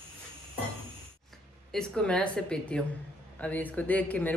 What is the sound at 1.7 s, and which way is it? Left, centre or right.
Speech, centre.